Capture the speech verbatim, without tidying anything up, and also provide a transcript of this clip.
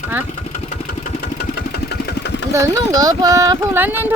Hả? Giờ nung cái bò hú lán nên.